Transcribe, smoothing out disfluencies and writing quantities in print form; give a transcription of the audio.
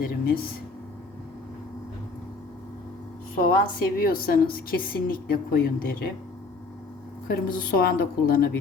Soğan seviyorsanız kesinlikle koyun derim. Kırmızı soğan da kullanabilirsiniz.